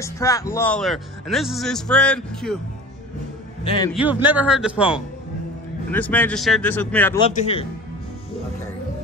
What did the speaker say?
Pat Lawlor, and this is his friend Q. And you have never heard this poem. And this man just shared this with me. I'd love to hear it. Okay.